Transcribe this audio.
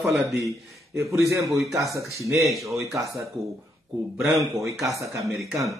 Fala di, por exemplo, i kasa ku xinês, ou i kasa ku branku, ou i kasa ku amerikanu.